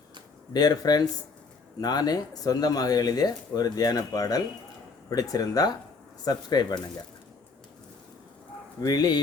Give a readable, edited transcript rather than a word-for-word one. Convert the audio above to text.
Dear friends, நானே சொந்தமாக எழுதிய ஒரு தியான பாடல். பிடிச்சிருந்தா சப்ஸ்கிரைப் பண்ணுங்கள். விழி.